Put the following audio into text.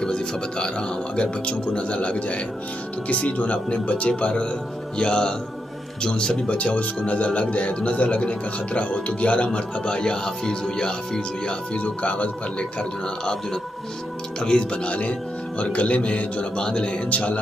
वजीफ़ा बता रहा हूँ। अगर बच्चों को नज़र लग जाए तो किसी जो ना अपने बच्चे पर या जो सभी बच्चा उसको नज़र लग जाए तो नज़र लगने का ख़तरा हो तो 11 मरतबा या हाफिज़ हो या हाफिज़ हो या हाफिज़ हो कागज़ पर लिख कर जो ना आप जो ना तवीज़ बना लें और गले में जो ना बांध लें, इंशाअल्लाह।